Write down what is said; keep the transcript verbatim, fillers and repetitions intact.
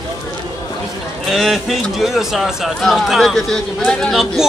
Eh, ndio hiyo sasa. Tunakaa. Peleke teke, peleke teke.